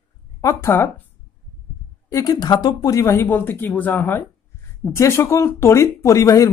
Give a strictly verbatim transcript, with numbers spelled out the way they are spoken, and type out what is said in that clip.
অর্থাৎ একে ধাতব পরিবাহী বলতে কি বোঝা হয়? যে সকল তড়িৎ পরিবাহীর।